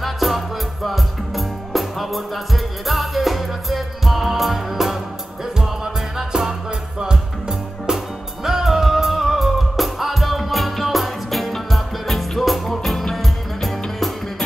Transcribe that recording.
A chocolate fudge. I would not say it again. I said my love is warmer than a chocolate fudge. No, I don't want no ice cream. I love it. It's too cold for me, me, me, me, me.